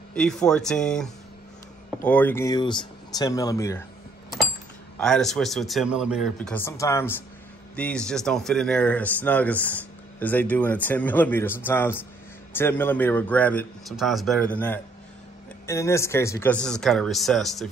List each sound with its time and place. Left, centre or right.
0.1 s speech: centre
4.9 s speech: centre
15.6 s speech: centre